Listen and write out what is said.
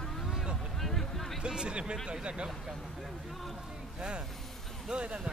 Entonces le meto ahí la cámara. Ah, no, era la.